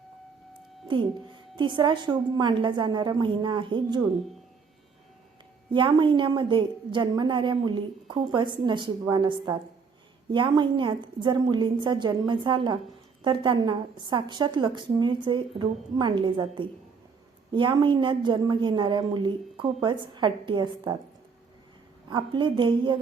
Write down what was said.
3. तिसरा शुभ मानला जाणारा महिना आहे जून. या महिन्यामध्ये जन्मणाऱ्या मुली खूपच नशीबवान असतात. या महिन्यात जर मुलींचा जन्म झाला तर त्यांना साक्षात लक्ष्मीचे रूप मानले जाते. या महिन्यात जन्म घेणाऱ्या मुली खूपच हट्टी असतात. आपले ध्येय.